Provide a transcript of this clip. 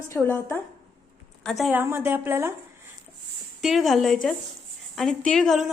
ठेवला होता. आता यामध्ये आपल्याला तीळ घालायचे आणि तीळ घालून.